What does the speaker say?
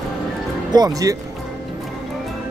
逛街。